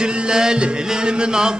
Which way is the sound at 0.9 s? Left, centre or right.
Right.